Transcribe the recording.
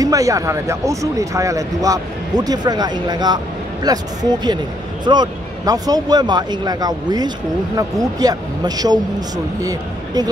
မှတ်ရထားတယ်ဗျ။အုပ်စုနေထားရလဲသူက goal difference ကအင်္ဂလန်က +4 ဖြစ်နေတယ်။ဆိုတော့နောက်ဆုံးပွဲမှာအင်္ဂလန်က Wales ကို2ဂိုးပြတ်မရှုံးဘူးဆိုရင်အင်္ဂ